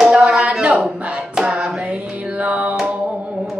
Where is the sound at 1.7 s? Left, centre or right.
Right.